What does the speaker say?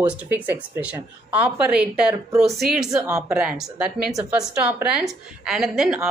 Postfix expression. Operator proceeds operands. That means first operands and then